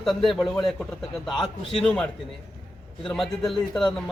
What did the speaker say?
ತಂದೆ ಬಳುವಳಿ ಕೊಟ್ಟಿರ್ತಕ್ಕಂಥ ಆ ಕೃಷಿನೂ ಮಾಡ್ತೀನಿ. ಇದರ ಮಧ್ಯದಲ್ಲಿ ಈ ಥರ ನಮ್ಮ.